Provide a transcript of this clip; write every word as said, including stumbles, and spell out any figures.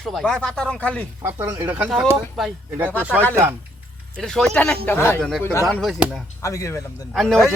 ভাই পাতা রং খালি। পাতার এটা খালি থাকছে। ভাই। এটা একটা শয়তান। এটা শয়তান একটা ভাই। শয়তান, একটা গান পাইছি না। আমি কি পেলাম? আন্য।